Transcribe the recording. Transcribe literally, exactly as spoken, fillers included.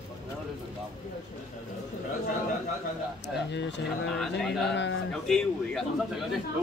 有機會嘅，心情先。